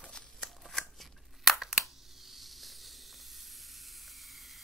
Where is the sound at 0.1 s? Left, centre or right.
Centre.